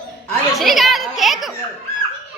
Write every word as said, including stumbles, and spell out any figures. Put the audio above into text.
చీ కాదు, కేకు.